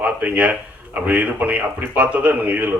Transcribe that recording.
பார்த்தீங்க, அப்படி இது பண்ணி அப்படி பார்த்ததை எனக்கு இதில்.